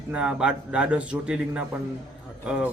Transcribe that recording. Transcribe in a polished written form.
ના દ્વાદશ જ્યોતિર્લિંગના પણ.